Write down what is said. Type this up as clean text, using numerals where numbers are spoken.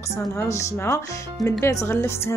نهار الجمعة. من بعد غلفتها.